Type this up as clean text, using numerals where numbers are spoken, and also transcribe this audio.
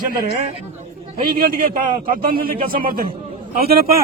ಅಂದರೆ 5 ಗಂಟೆಗೆ ಕಳ್ತನದಲ್ಲಿ ಕೆಲಸ ಮಾಡ್ತೇನೆ, ಹೌದನಪ್ಪ?